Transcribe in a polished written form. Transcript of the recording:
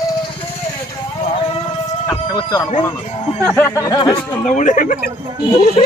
కరెక్ట్గా వచ్చారు అనుకున్నాను.